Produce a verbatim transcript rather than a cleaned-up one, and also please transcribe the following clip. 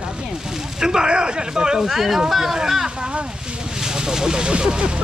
两百了，两百了。两百两百。